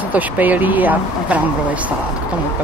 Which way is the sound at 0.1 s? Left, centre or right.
Right.